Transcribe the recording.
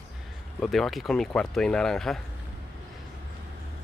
Los dejo aquí con mi cuarto de naranja.